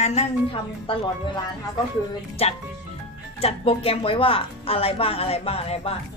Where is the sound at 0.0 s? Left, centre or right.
Left.